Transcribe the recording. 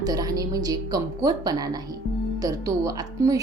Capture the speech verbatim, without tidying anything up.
राहणे म्हणजे कमकुवतपणा नाही, तर तो आत्मविश्वास.